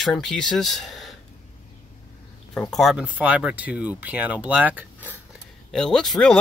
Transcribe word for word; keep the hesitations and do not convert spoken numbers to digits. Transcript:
Trim pieces from carbon fiber to piano black. It looks real nice.